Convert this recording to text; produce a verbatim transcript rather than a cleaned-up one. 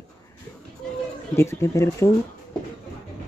देख सकते हैं प्यारे बच्चों।